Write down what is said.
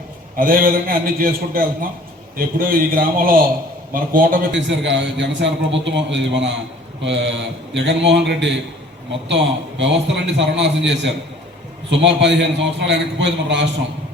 అదేవిధంగా అన్ని చేసుకుంటూ వెళ్తున్నాం. ఎప్పుడు ఈ గ్రామంలో మన కూటమి చేశారు, జనసేన ప్రభుత్వం, మన జగన్మోహన్ రెడ్డి మొత్తం వ్యవస్థలన్నీ సర్వనాశనం చేశారు. సుమారు 15 సంవత్సరాలు వెనక్కిపోయింది మన రాష్ట్రం.